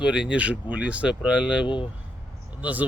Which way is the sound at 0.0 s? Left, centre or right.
Centre.